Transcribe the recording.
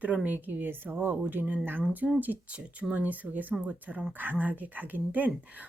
붙들어 매기 위해서 우리는 낭중지추, 주머니 속의 송곳처럼 강하게 각인된